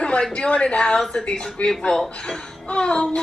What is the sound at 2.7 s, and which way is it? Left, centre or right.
Child singing, left.